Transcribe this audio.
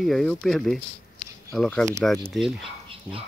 E aí eu perder a localidade dele, né?